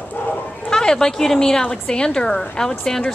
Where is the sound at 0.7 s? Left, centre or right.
Centre.